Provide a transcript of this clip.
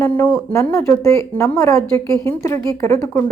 ನನ್ನ ಜೊತೆ ನಮ್ಮ ರಾಜ್ಯಕ್ಕೆ ಹಿಂತಿರುಗಿ ಕರೆದುಕೊಂಡು.